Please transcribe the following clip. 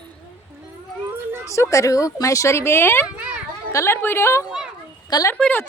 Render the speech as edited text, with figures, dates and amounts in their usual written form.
શું કર્યું મહેશ્વરી બેન? કલર પૂર્યો? કલર પૂર્યો?